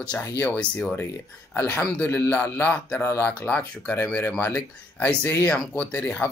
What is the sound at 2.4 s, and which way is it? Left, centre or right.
Speech, centre.